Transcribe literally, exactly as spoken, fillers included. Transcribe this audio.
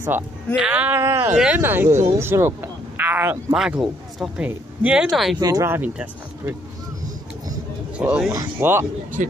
Yeah. Ah! Yeah, Michael. Shut up. Ah, Michael, stop it. Yeah, Michael. The driving test, that's true. What? What?